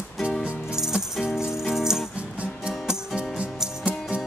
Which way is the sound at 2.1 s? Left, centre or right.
Right.